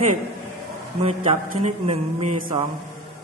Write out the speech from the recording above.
ทมือจับชนิดหนึ่งมีสอง